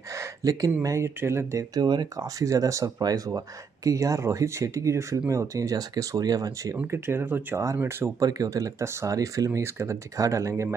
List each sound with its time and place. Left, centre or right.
0.1 s a sound: right
0.8 s speech: right
1.8 s speech: right
6.9 s speech: right
7.5 s speech: right
8.2 s speech: right